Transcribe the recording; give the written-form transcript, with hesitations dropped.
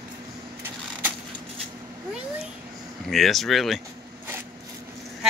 Really? Yes, really.